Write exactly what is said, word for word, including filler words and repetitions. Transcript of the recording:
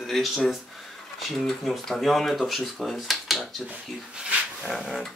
Jeszcze jest silnik nieustawiony, to wszystko jest w trakcie takich e,